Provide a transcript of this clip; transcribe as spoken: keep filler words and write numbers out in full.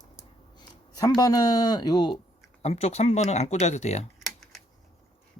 삼 번은 요 앞쪽 삼 번은 안 꽂아도 돼요.